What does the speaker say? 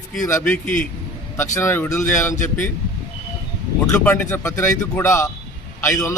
రబీకి తక్షణమే విడుదల చేయాలని చెప్పి, ఒడ్లు పండించిన ప్రతి రైతుకు కూడా 500.